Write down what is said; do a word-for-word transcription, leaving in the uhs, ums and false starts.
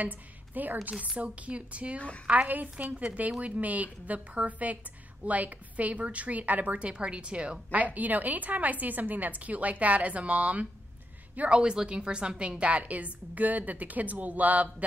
And they are just so cute too. I think that they would make the perfect like favor treat at a birthday party too. Yeah. I, you know, anytime I see something that's cute like that as a mom, you're always looking for something that is good, that the kids will love, that